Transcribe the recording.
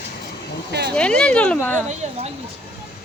என்னன்னு சொல்லுமா?